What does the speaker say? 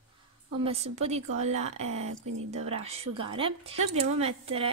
Ho messo un po' di colla e quindi dovrà asciugare. Dobbiamo mettere